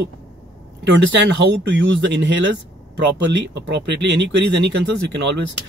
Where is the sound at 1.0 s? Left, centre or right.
Right.